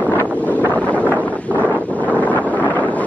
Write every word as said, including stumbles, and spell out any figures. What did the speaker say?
(no speech)